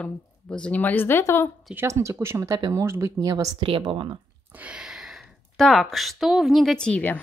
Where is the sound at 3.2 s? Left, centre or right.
Right.